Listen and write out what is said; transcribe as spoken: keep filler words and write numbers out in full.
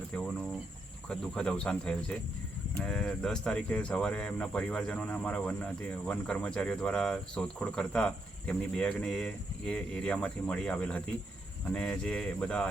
તેઓનું દુઃખદ દુઃખદ અવસાન થયેલ છે અને દસ તારીખે સવારે એમના પરિવારજનોને અમારા વન અધિ- વન કર્મચારીઓ દ્વારા શોધખોળ કરતા તેમની બેગને એ એ એરિયામાંથી મળી આવેલ હતી અને જે બધા.